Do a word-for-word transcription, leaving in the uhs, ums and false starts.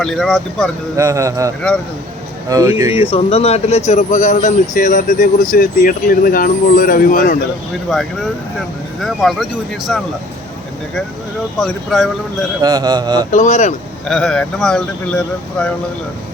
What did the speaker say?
പള്ളിയിലാണ് ആദ്യം പറഞ്ഞത്. ആ, ആ, ആ. അങ്ങനെയാണ് അറിഞ്ഞത്. ഈ ഈ സ്വന്തം നാട്ടിലെ ചെറുപ്പക്കാരുടെ നിശ്ചയദാർഢ്യത്തെ കുറിച്ച് തിയേറ്ററിൽ ഇരുന്ന് കാണുമ്പോൾ ഉള്ള ഒരു അഭിമാനം ഉണ്ടല്ലോ. പിന്നെ ഭയങ്കര ഇതാണ്. ഇത് വളരെ ജൂനിയേഴ്സ് ആണല്ലോ, എന്റെയൊക്കെ ഒരു പകുതി പ്രായമുള്ള പിള്ളേരാണ്. ആ, ആ, ആ. മക്കളുമാരാണ്. എന്റെ മകളുടെ പിള്ളേരുടെ പ്രായമുള്ള പിള്ളേരാണ്.